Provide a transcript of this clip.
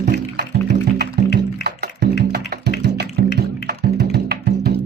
(no speech)